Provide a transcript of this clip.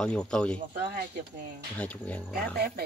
Bao nhiêu một tô vậy? Một tô 20 ngàn. 20 ngàn. Cá tép.